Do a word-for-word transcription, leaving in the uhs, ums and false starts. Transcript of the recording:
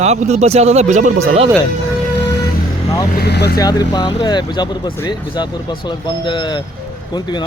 ನಾವು ಕುಂತಿದ್ದ ಬಸ್ ಯಾವ್ದದ? ಬಿಜಾಪುರ ಬಸ್ ಅಲ್ಲ ಅದು. ನಾವು ಕುಂತಿದ್ದ ಬಸ್ ಯಾವ್ದ್ರಿಪ್ಪ ಅಂದ್ರೆ ಬಿಜಾಪುರ ಬಸ್ ರೀ. ಬಿಜಾಪುರ ಬಸ್ ಒಳಗೆ ಬಂದು ಕುಂತೀವಿ. ನಾವು.